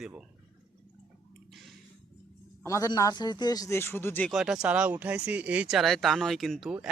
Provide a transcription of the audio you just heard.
দেব। আমাদের নার্সারিতে যে শুধু যে কয়টা চারা উঠাইছি এই চারায় তা নয়, কিন্তু।